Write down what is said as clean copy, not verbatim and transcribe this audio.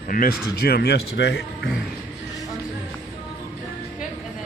I missed the gym yesterday.